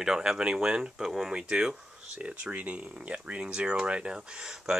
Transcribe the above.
We don't have any wind, but when we do, see it's reading, yeah, reading 0 right now. But